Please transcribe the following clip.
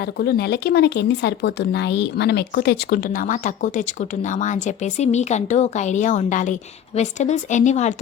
సరుకులు నెలకి మనకి ఎన్ని సరిపోతున్నాయి, మనం ఎక్కువ తెచ్చుకుంటున్నామా తక్కువ తెచ్చుకుంటున్నామా అని చెప్పేసి మీకంటూ ఒక ఐడియా ఉండాలి. వెజిటబుల్స్ ఎన్ని వాడుతున్నాం.